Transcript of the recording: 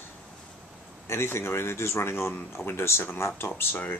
Anything. I mean, it is running on a Windows 7 laptop, so